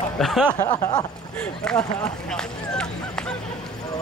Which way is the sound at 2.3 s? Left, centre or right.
Centre.